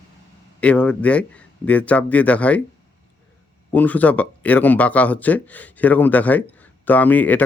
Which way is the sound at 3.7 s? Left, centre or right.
Centre.